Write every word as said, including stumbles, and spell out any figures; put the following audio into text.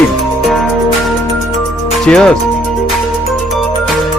Cheers.